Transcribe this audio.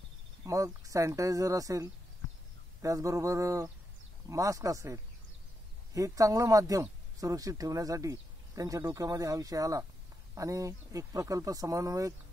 मग sanitiser असेल, त्याचबरोबर mask असेल, हे एक चांगलं माध्यम सुरक्षित ठेवण्यासाठी त्यांच्या डोक्यामध्ये हा विषय आला आणि एक प्रकल्प समन्वयक.